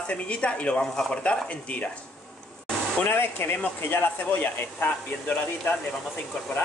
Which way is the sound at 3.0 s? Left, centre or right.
Left.